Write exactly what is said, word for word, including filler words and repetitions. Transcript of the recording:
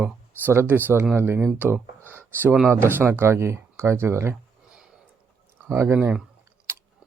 ಸರತಿ ಸಾಲಿನಲ್ಲಿ ನಿಂತು ಶಿವನ ದರ್ಶನಕ್ಕಾಗಿ ಕಾಯ್ತಿದ್ದಾರೆ. ಹಾಗೆಯೇ.